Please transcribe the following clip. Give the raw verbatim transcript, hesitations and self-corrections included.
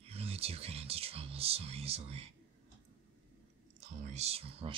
You really do get into trouble so easily. Always rushing.